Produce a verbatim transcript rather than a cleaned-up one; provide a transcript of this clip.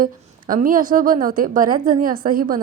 मी असं बनवते, बऱ्याच जणी असंही बनवतात.